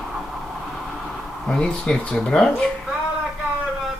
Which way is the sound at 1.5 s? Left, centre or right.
Centre.